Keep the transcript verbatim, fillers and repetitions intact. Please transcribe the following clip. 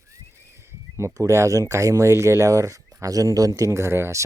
मग पुढे अजून काही मैल गेल्यावर अजून दोन तीन घरं अशा.